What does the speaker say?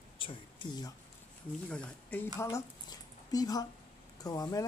除 D 啦。咁呢個就係 A part 啦。B part 佢話咩咧？